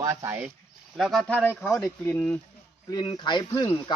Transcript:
อาศัย แล้วก็ถ้าได้เขาได้กลิ่นไข่ผึ้งกับ